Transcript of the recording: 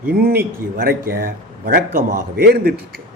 இன்னைக்கு வரைக்க வழக்கமாகவே இருந்துட்டு இருக்கு.